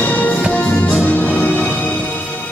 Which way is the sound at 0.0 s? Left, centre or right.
Left.